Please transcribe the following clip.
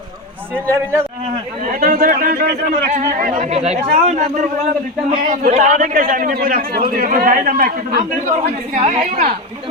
তারা দেখতেছে আমি।